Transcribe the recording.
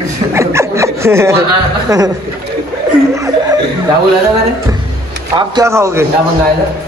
क्या बोला था मैंने? आप क्या खाओगे? क्या मंगाया था?